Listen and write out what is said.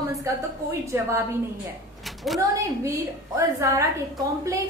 का तो कोई जवाब ही नहीं है। उन्होंने वीर और ज़ारा के कॉम्प्लेक्स।